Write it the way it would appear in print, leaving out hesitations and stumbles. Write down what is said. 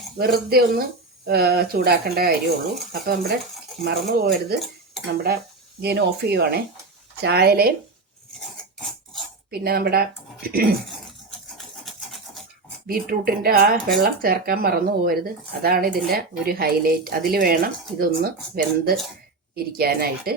വെറുതെ ഒന്ന് ചൂടാക്കേണ്ട കാര്യമുള്ളൂ. അപ്പോൾ നമ്മുടെ മറന്നു പോകരുത്, നമ്മുടെ ഞാൻ ഓഫ് ചെയ്യുവാണേ. ചായലയും പിന്നെ നമ്മുടെ ബീട്രൂട്ടിന്റെ ആ വെള്ളം ചേർക്കാൻ മറന്നു പോകരുത്. അതാണ് ഇതിന്റെ ഒരു ഹൈലൈറ്റ്. അതിൽ വേണം ഇതൊന്ന് വെന്ത് ഇരിക്കാനായിട്ട്.